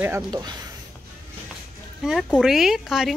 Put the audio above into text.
എന്തോ അങ്ങനെ കുറേ കാര്യങ്ങൾ.